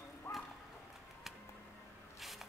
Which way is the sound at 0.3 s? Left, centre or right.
Left.